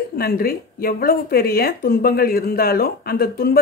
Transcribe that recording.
நன்றி. எவ்வளவு பெரிய துன்பங்கள் இருந்தாலும் அந்த துன்ப